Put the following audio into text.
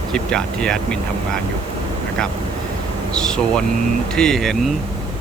Shipyard ที่แอดมินทำงานอยู่นะครับ ส่วนที่เห็น